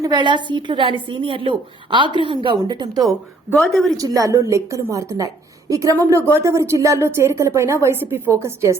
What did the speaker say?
వేళ సీట్లు రాని సీనియర్లు ఆగ్రహంగా ఉండటంతో గోదావరి జిల్లాల్లో లెక్కలు మారుతున్నాయి. ఈ క్రమంలో గోదావరి జిల్లాల్లో చేరికలపైన వైసీపీ ఫోకస్ చేస్తోంది.